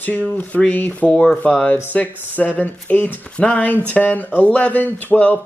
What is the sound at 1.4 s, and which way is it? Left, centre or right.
Speech, left.